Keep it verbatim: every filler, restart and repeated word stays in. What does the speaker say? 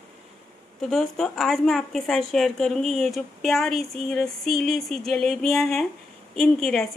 तो दोस्तों, आज मैं आपके साथ शेयर करूंगी ये जो प्यारी सी रसीली सी जलेबियां हैं, इनकी रेसिपी।